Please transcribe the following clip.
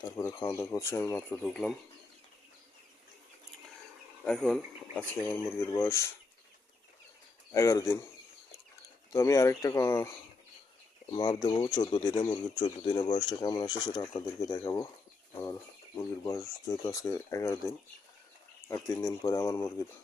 তারপরে খাওয়া দাওয়া করছে, আমি মাত্র ঢুকলাম। এখন আজকে আমার মুরগির বয়স 11 দিন। তো আমি আরেকটা মাপ দেবো 14 দিনে, মুরগির 14 দিনের বয়সটা কেমন আসে সেটা আপনাদেরকে দেখাবো। আমার মুরগির বয়স যেহেতু আজকে 11 দিন, আর 3 দিন পরে আমার মুরগির।